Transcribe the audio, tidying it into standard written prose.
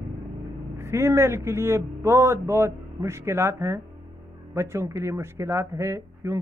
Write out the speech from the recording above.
Female के लिए बहुत बहुत मुश्किलात हैं, बच्चों के लिए मुश्किलात है। क्यों?